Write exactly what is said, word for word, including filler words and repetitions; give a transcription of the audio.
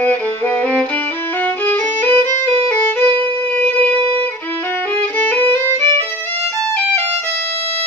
(no speech)